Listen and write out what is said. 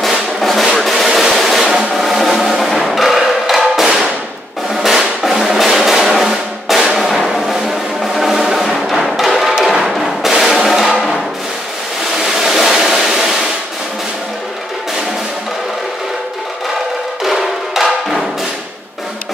Working.